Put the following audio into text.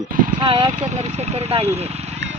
Chhaya Chandrashekhar Dange.